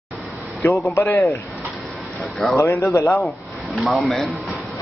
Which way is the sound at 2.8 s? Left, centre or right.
Left.